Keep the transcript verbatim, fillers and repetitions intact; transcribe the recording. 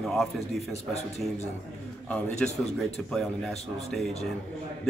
You know, offense, defense, special teams, and um, it just feels great to play on the national stage. And